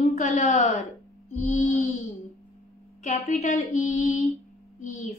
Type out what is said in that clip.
Color E, capital E, E.